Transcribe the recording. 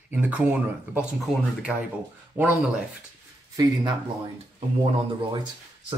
In the corner, the bottom corner of the gable, one on the left, feeding that blind, and one on the right. So